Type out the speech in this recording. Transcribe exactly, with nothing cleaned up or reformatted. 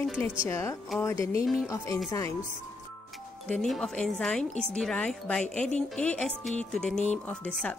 Nomenclature or the naming of enzymes. The name of enzyme is derived by adding A S E to the name of the